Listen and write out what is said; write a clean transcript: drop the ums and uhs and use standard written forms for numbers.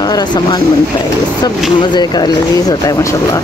सारा सामान बनता है, ये सब मज़े का लजीज होता है माशाल्लाह।